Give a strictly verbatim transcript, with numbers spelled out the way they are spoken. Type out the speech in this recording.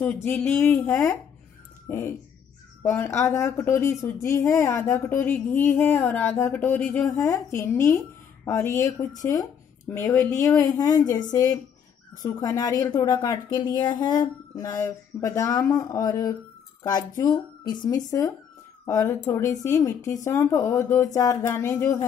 सूजी ली है, आधा कटोरी सूजी है, आधा कटोरी घी है और आधा कटोरी जो है चीनी। और ये कुछ मेवे लिए हुए हैं, जैसे सूखा नारियल थोड़ा काट के लिया है, बादाम और काजू, किशमिश और थोड़ी सी मीठी सौंफ और दो चार दाने जो है।